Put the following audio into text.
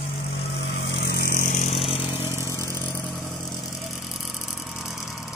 (no speech)